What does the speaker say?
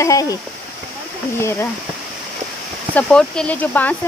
है ही। ये रहा सपोर्ट के लिए जो बांस।